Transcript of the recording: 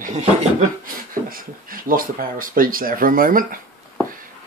Even. Lost the power of speech there for a moment.